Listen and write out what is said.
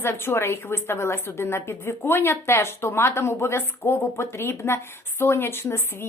Завчора їх виставила сюди на підвіконня. Теж томатам обов'язково потрібне сонячне світло.